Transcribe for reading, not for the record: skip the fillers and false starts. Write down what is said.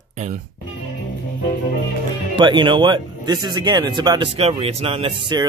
But you know what? This is, again, it's about discovery. It's not necessarily.